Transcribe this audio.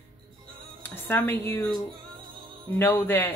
Some of you know that